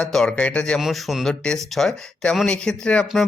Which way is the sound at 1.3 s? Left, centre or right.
Centre.